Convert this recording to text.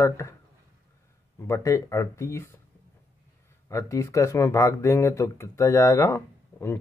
बटे 38, 38 का इसमें भाग देंगे तो कितना जाएगा?